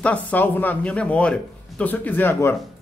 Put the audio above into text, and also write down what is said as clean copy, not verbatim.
Está salvo na minha memória. Então, se eu quiser agora